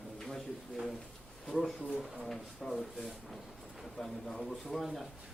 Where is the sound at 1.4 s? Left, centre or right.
Centre.